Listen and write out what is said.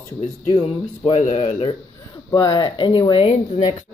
To his doom, spoiler alert. But anyway, the next.